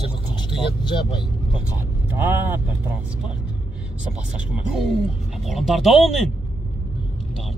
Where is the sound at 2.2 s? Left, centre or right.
Centre.